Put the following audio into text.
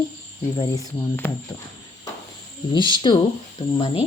ವಿವರಿಸುವಂಥದ್ದು. ಇವಿಷ್ಟು ತುಂಬಾ.